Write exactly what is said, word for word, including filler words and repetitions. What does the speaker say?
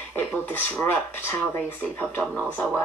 It will disrupt how these deep abdominals are working.